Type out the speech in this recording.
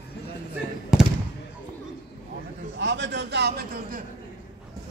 Ahmet öldü, Ahmet öldü.